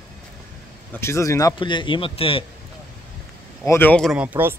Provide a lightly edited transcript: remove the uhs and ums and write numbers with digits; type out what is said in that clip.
Znači, izlazim napolje, imate ovde ogroman prostor.